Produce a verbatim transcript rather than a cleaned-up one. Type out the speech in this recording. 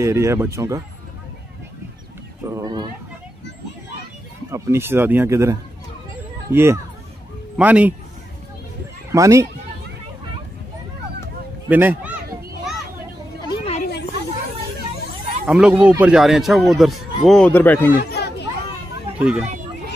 Area है बच्चों का। तो अपनी शहजादियाँ किधर हैं? ये मानी मानी बिने, हम लोग वो ऊपर जा रहे हैं। अच्छा वो उधर वो उधर बैठेंगे, ठीक है।